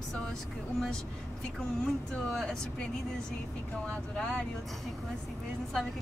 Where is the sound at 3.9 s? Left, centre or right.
Centre.